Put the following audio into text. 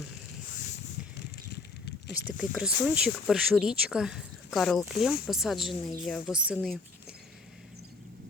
Ось такий красунчик, першорічка, Карл Клем, посаджений восени.